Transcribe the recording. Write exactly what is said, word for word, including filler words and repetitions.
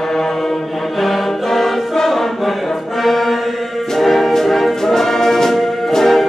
Let the trumpets pray.